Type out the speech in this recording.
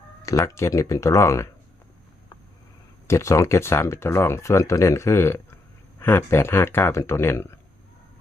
หลัก7นี่เป็นตัวรองนะ72 73เป็นตัวรอง ส่วนตัวเน้นคือ58 59เป็นตัวเน้น